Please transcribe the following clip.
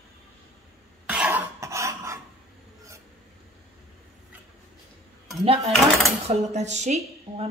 هنا أنا نخلط هادشي.